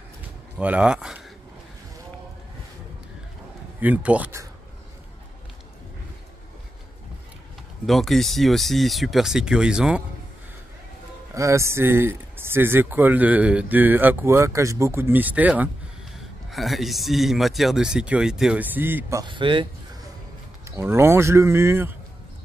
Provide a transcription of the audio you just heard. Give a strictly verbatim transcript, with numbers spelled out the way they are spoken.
Voilà. Une porte. Donc ici aussi, super sécurisant. Ah, ces, ces écoles de, de Acoua cachent beaucoup de mystères, hein. Ici, matière de sécurité aussi, parfait. On longe le mur.